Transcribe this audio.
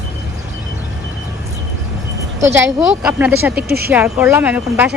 তো যাই হোক, আপনাদের সাথে একটু শেয়ার করলাম। আমি এখন বাসায়।